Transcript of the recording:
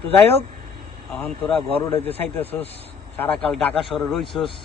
তো যাই হোক, এখন তোরা ঘর উঠাইতে চাইতেছস, সারা কাল ঢাকা শহরে রইছস।